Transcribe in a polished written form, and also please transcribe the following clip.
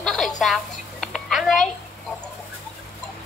Mất thì sao? Ăn đi.